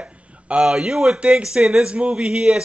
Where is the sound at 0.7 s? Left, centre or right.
Centre.